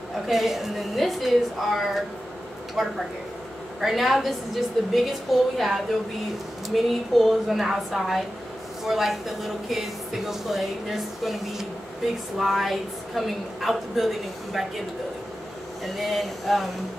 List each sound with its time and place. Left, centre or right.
0.3 s speech: centre
15.8 s speech: centre